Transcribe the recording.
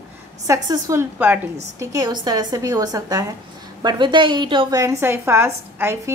Successful parties, ठीक है, उस तरह से भी हो सकता है। But with the Eight of Wands I feel.